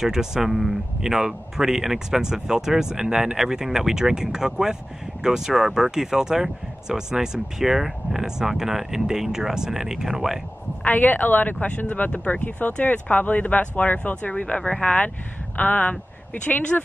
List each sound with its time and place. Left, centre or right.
0.0 s speech: centre
10.8 s speech: left
11.5 s speech: left
15.5 s speech: left